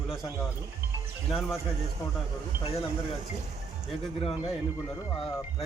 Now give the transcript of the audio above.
కుల సంఘాలు యునానిమస్గా చేసుకోవడానికి కొరకు ప్రజలందరూ కలిసి ఏకగ్రీవంగా ఎన్నుకున్నారు. ఆ.